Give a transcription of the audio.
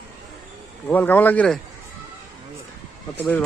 গোপাল কেমন লাগছে রে? তো বেশ।